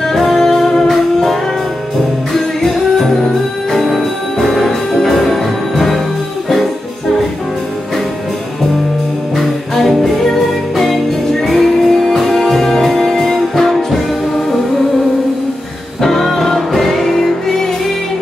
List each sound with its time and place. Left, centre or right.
0.1 s music: centre
2.3 s music: centre
9.8 s music: centre
16.0 s music: centre